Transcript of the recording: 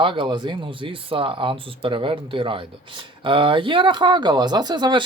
Хагалаз, Інгус, Іса, Ансус перевернутий, Райдо. Єра Хагалаз, а це завершення.